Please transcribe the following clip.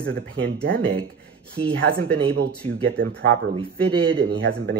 Of the pandemic, he hasn't been able to get them properly fitted, and he hasn't been